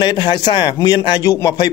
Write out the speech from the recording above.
នេតហៅសាមានអាយុ